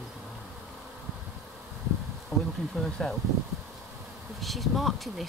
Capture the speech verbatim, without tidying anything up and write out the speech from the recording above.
Are we looking for herself? She's marked in this.